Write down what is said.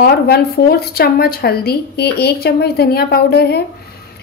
और 1/4 चम्मच हल्दी, ये 1 चम्मच धनिया पाउडर है।